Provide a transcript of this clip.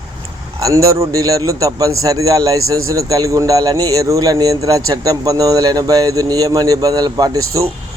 అందరూ డీలర్లు తప్పనిసరిగా లైసెన్సును కలిగి ఉండాలని, ఎరువుల నియంత్రణ చట్టం 1985 నియమ నిబంధనలు పాటిస్తూ.